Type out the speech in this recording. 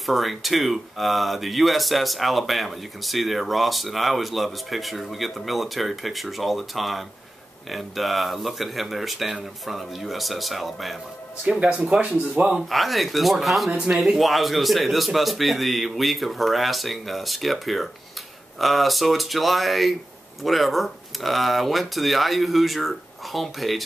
Referring to the USS Alabama. You can see there Ross, and I always love his pictures. We get the military pictures all the time. And look at him there standing in front of the USS Alabama. Skip, we got some questions as well. I think this more comments maybe. Well, I was going to say this must be the week of harassing Skip here. So it's July whatever. I went to the IU Hoosier homepage.